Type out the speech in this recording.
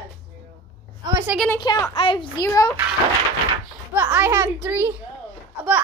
On my second account, I have 0, but I have 3. But